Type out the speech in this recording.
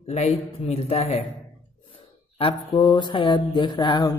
Light मिलता है। आपको शायद देख रहा हूँ।